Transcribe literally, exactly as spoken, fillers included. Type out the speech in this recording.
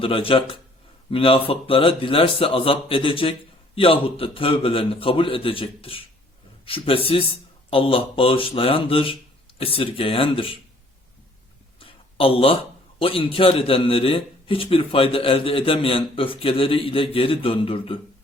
Cezalandıracak. Münafıklara dilerse azap edecek yahut da tövbelerini kabul edecektir. Şüphesiz Allah bağışlayandır, esirgeyendir. Allah o inkar edenleri hiçbir fayda elde edemeyen öfkeleri ile geri döndürdü.